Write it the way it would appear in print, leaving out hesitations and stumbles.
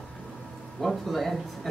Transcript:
What will add